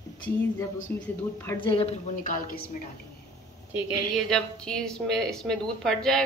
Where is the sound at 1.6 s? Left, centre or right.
Left.